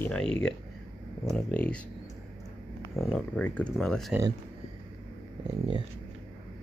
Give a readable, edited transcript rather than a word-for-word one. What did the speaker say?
You know, you get one of these. I'm not very good with my left hand. And yeah.